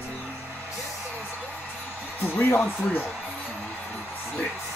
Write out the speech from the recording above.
3 on 3 off.